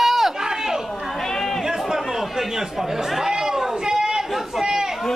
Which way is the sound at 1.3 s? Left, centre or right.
Centre.